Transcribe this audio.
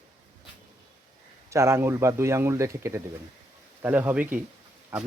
4 আঙুল বা 2 আঙুল রেখে কেটে দেবেন। তাহলে হবে কি,